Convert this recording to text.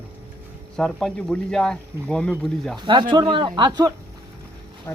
સરપંચ ભૂલી જાય, ગોમે ભૂલી જાય. હાથ છોડ મારો, હાથ છોડ.